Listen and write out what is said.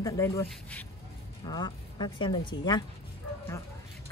Tận đây luôn. Đó, bác xem đường chỉ nhá. Đó.